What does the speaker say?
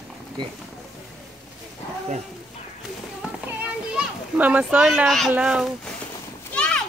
Mama Zoila, hello.